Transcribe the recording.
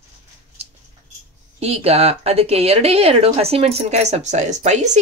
ಈಗ ಅದಕ್ಕೆ ಎರಡೇ ಎರಡು ಹಸಿಮೆಣಸಿನ್ಕಾಯಿ, ಸ್ವಲ್ಪ ಸ್ಪೈಸಿ.